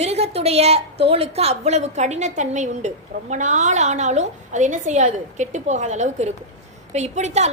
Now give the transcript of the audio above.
மிருகத்துடைய தோலுக்கு அவ்வளவு கடினத்தன்மை உண்டு. ரொம்ப நாள் ஆனாலும் அது என்ன செய்யாது, கெட்டு போகாத அளவுக்கு இருக்கும். இப்ப இப்படித்தான்.